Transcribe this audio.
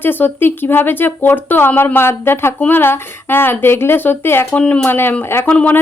সত্যি কীভাবে যে করতো আমার মাদা ঠাকুমারা, হ্যাঁ দেখলে সত্যি এখন মানে এখন মনে।